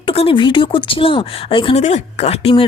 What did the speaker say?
একটুখানি ভিডিও করছিলাম, আর এখানে দেখলে কাটি মেরে।